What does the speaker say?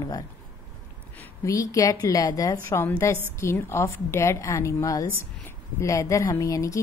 We get leather from the skin of dead animals. Leather हमें यानी कि